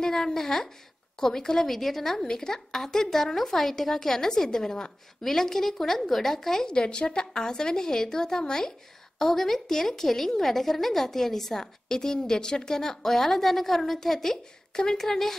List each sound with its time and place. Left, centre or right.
0.0 s a woman's voice: centre
5.2 s a woman's voice: centre
6.7 s a woman's voice: left
9.2 s a woman's voice: centre